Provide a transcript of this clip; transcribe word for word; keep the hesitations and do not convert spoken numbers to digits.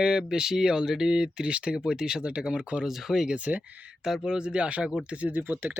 বেশি অলরেডি তিরিশ থেকে পঁয়ত্রিশ হাজার টাকা আমার খরচ হয়ে গেছে। তারপরেও যদি আশা করতেছি যদি প্রত্যেকটা।